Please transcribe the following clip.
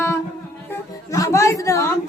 Ram Krishna.